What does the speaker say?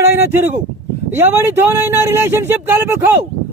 తిరుగు, ఎవడితోనైనా రిలేషన్షిప్ కలుపుకో.